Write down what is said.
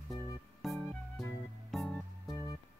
(no speech)